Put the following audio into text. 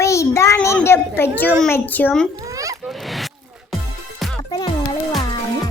ഇതാണ് എന്റെ ഉപ്പച്ചും ഉമ്മച്ചും. അപ്പൊ ഞങ്ങള് വാഴ.